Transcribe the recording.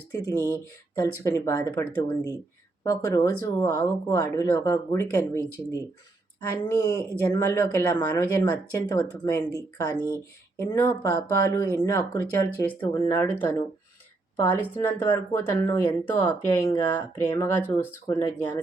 దుస్థితిని తలుచుకుని బాధపడుతూ ఉంది. ఒకరోజు ఆవుకు అడవిలో ఒక గుడి కనిపించింది. అన్ని జన్మల్లోకెల్లా మానవ జన్మ అత్యంత ఉత్తమమైనది. కానీ ఎన్నో పాపాలు, ఎన్నో అకృత్యాలు చేస్తూ ఉన్నాడు తను. పాలిస్తున్నంత వరకు తనను ఎంతో ఆప్యాయంగా, ప్రేమగా చూసుకున్న జ్ఞాన.